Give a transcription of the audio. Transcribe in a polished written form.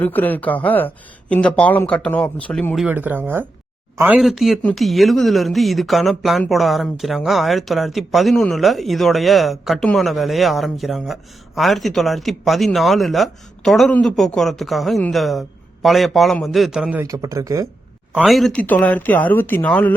இருக்கிறதுக்காக இந்த பாலம் கட்டணும் அப்படின்னு சொல்லி முடிவு எடுக்கிறாங்க. 1870லேருந்து இதுக்கான பிளான் போட ஆரம்பிக்கிறாங்க. 1911 இதோடைய கட்டுமான வேலையை ஆரம்பிக்கிறாங்க. 1914 தொடருந்து போக்குவரத்துக்காக இந்த பழைய பாலம் வந்து திறந்து வைக்கப்பட்டிருக்கு. 1964